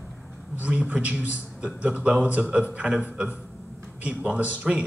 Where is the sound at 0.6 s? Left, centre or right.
Right.